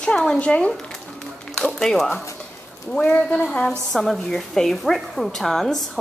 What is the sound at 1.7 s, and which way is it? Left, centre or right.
A woman's voice, centre.